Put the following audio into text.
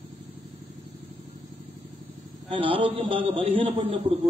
ఆయన ఆరోగ్యం బాగా బలహీనపడినప్పుడు.